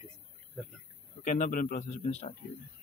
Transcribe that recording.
केन्ना पर्यंत process been start केली?